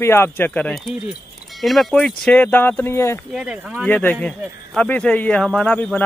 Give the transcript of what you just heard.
भी आप चेक करें, इनमें कोई 6 दांत नहीं है। ये देखें अभी से ये हमारा भी बना।